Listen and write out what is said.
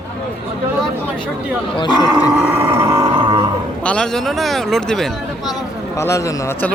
65। পালার জন্য না লোড দিবেন? পালার জন্য। আচ্ছা।